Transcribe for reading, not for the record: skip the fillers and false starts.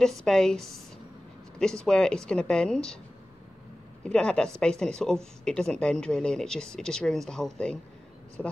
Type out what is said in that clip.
Of space. This is where it's going to bend. If you don't have that space, then it doesn't bend really, and it just ruins the whole thing. So